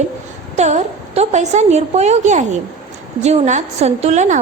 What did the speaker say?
तर तो पैसा निरुपयोगी आहे. जीवनात संतुलन.